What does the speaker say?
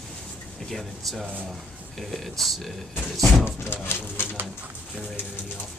Again, it's tough when you're not generating any offense.